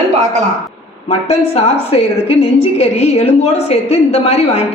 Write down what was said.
பார்க்கலாம். Mutton chops செய்கிறதுக்கு நெஞ்சுக்கறி எலும்போடு சேர்த்து இந்த மாதிரி வாங்கி.